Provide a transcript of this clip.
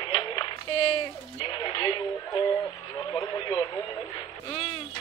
Yiyumviye yuko notwara 1 miliyoni.